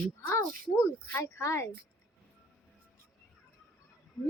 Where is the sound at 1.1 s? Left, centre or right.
Left.